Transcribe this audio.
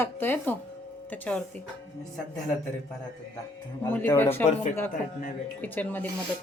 लागतोय तो त्याच्यावरती. मी सध्याला तरी परातच दाखतो, मला तेवढं परफेक्ट मुलीपेक्षा मुलगा खूप ताट नाही भेटलं. किचनमध्ये मदत.